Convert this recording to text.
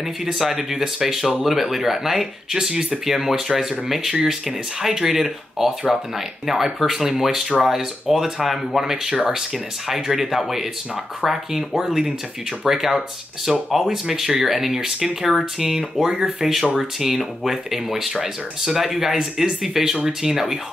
And if you decide to do this facial a little bit later at night, just use the PM moisturizer to make sure your skin is hydrated all throughout the night. Now, I personally moisturize all the time. We want to make sure our skin is hydrated. That way it's not cracking or leading to future breakouts. So always make sure you're ending your skincare routine or your facial routine with a moisturizer. So that, you guys, is the facial routine that we